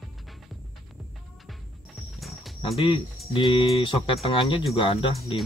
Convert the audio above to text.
Nanti di soket tengahnya juga ada di